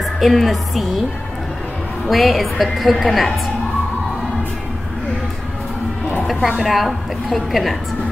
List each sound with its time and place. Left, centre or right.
0.0 s a woman's voice: centre
2.0 s a woman's voice: centre
6.6 s a woman's voice: centre